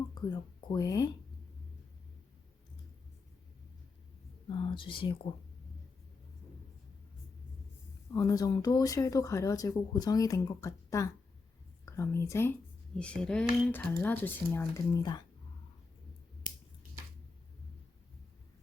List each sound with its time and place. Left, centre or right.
0.1 s speech: centre
4.4 s speech: left
8.1 s speech: centre